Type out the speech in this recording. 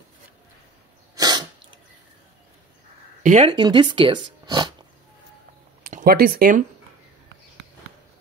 Here in this case, what is M?